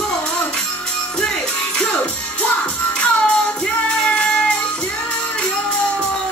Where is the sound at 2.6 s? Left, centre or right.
Centre.